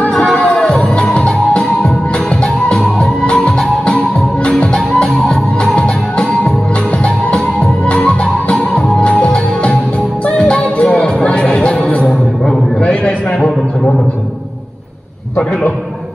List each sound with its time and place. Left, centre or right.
0.0 s music: centre
5.8 s music: left
7.6 s music: left
12.8 s a sound: left